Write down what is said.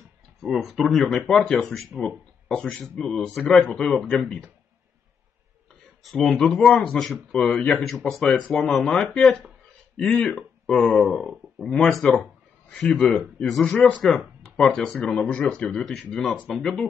В турнирной партии сыграть вот этот гамбит. Слон d2, значит, я хочу поставить слона на a5. И мастер Фиде из Ижевска, партия сыграна в Ижевске в 2012 году.